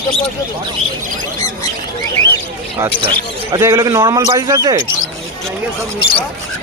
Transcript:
আচ্ছা আচ্ছা, এগুলো কি নর্মাল বাজিস আছে?